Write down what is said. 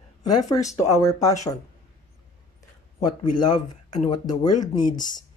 Refers to our passion, what we love and what the world needs.